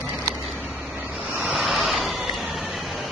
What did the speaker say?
(no speech)